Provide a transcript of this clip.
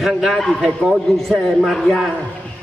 Hang đá thì phải có Giuse Maria.